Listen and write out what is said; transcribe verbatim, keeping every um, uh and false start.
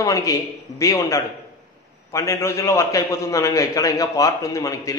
మనకి బి ఉన్నాడు. పన్నెండు రోజుల్లో వర్క్ అయిపోతుంది అనగా ఇక్కడ ఇంకా పార్ట్ ఉంది మనకి తెలియదు.